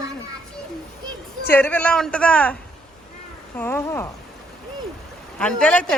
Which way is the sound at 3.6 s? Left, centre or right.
Centre.